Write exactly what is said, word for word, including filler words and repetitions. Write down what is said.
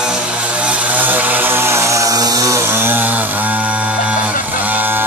(no speech)